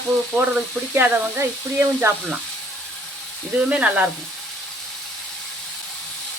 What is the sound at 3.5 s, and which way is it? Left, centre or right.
Speech, right.